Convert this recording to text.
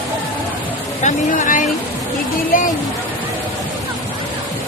Kami ho ay gigiling.